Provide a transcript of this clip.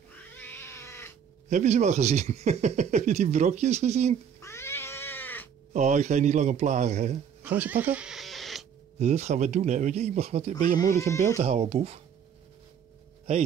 Heb je ze wel gezien? Heb je die brokjes gezien? Oh, ik ga je niet langer plagen, hè? Gaan we ze pakken? Dat gaan we doen, hè? Jemig, wat ben je moeilijk in beeld te houden, boef. Hey.